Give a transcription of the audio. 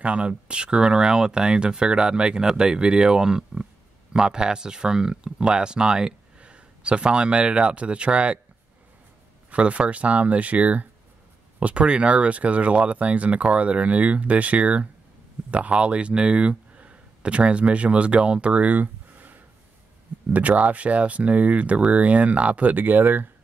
Kind of screwing around with things and figured I'd make an update video on my passes from last night. So finally made it out to the track for the first time this year. Was pretty nervous because there's a lot of things in the car that are new this year. The Holley's new, the transmission was going through, the drive shaft's new, the rear end I put together.